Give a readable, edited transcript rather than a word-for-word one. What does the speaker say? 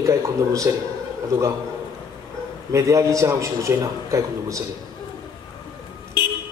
ꯏꯀꯥꯏ ꯈꯨꯝꯅꯕ ꯎꯠꯆꯔꯤ꯫ ꯑꯗꯨꯒ ꯃꯦꯗꯤꯌꯥꯒꯤ ꯏꯆꯤꯟ ꯏꯅꯥꯎꯁꯤꯡꯕꯨꯁꯨ ꯑꯩꯅ ꯏꯀꯥꯏ ꯈꯨꯝꯅꯕ ꯎꯠꯆꯔꯤ꯫